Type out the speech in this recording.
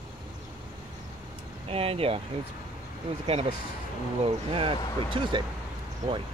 And yeah, it was kind of a slow, wait, Tuesday. Boy.